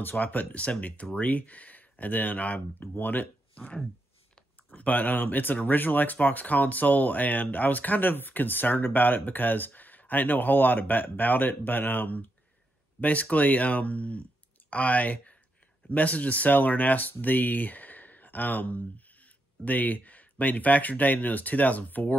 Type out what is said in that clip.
So I put 73, and then I won it. But it's an original Xbox console, and I was kind of concerned about it because I didn't know a whole lot about it. But basically, I messaged the seller and asked the manufacturer date, and it was 2004.